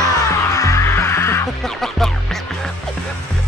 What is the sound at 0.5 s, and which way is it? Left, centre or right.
Music, left.